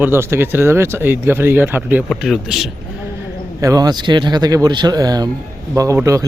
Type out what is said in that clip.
10 থেকে ছেড়ে যাবে ঈদগাহ ফেরিঘাট হাটুরিয়া পট্টির উদ্দেশ্যে। এবং আজকে ঢাকা থেকে বরিশাল বগাবটুয়াখালী।